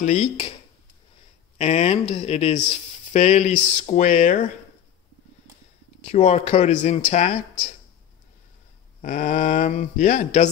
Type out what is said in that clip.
Leak, and it is fairly square. QR code is intact. Yeah, it does.